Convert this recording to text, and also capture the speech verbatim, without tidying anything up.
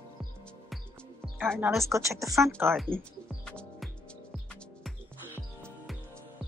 All right, now let's go check the front garden.